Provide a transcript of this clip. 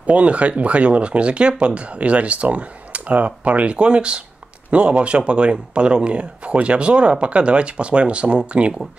Он выходил на русском языке под издательством Parallel Comics. Но обо всем поговорим подробнее в ходе обзора, а пока давайте посмотрим на саму книгу.